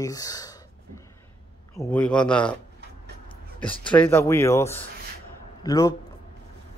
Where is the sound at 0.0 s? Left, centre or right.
Centre.